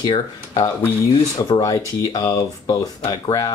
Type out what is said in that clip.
Here, we use a variety of both grass.